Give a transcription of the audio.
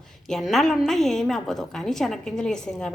ఎన్నాళ్ళున్నా ఏమీ అవ్వదు, కానీ శనగ్గింజలు వేసాం కాబట్టి.